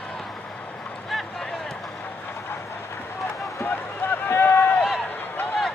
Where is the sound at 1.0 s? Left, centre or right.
Centre.